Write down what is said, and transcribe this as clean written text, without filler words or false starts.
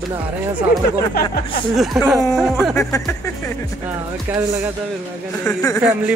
बना रहे हैं सारों को। हाँ, कहने लगा था, फिर मैं कहा नहीं, फैमिली।